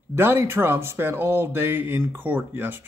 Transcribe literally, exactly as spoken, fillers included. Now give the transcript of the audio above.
Donnie Trump spent all day in court yesterday.